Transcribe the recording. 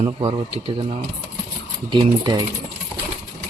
পরবর্তীতে যেন ডিম দেয়।